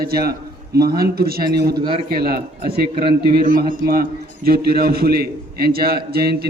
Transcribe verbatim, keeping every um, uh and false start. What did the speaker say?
महान पुरुषाने उद्गार केला असे क्रांतीवीर महात्मा ज्योतिराव फुले यांच्या जयंती.